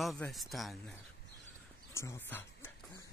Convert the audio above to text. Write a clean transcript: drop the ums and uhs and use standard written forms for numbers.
Stanner, ce l'ho fatta.